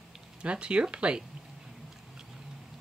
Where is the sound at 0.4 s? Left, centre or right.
Right.